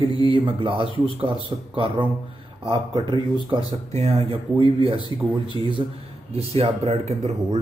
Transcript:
के लिए ये मैं ग्लास यूज़ कर रहा हूँ, आप कटर यूज़ कर सकते हैं या कोई भी ऐसी गोल चीज़ जिससे आप ब्रेड के अंदर होल।